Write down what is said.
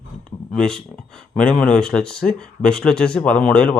Best medium బెస్ట్లు వచ్చేసి 13,000.